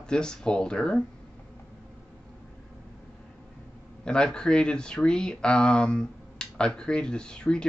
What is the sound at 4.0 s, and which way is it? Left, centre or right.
Speech, centre.